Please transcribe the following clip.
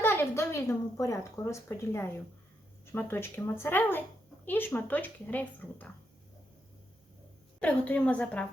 Далі в довільному порядку розподіляю шматочки моцарели і шматочки грейпфрута. Приготуємо заправку.